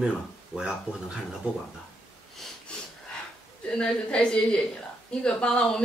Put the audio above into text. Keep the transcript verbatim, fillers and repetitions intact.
病了，我呀不可能看着他不管的。真的是太谢谢你了，你可帮了我们。